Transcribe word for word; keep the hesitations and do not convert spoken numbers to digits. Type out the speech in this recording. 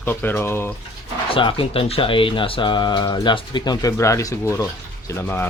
Ko, pero sa aking tansya ay nasa last week ng February siguro sila.